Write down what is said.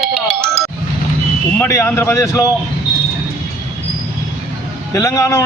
ఉమ్మడి ఆంధ్రప్రదేశ్లో తెలంగాణ.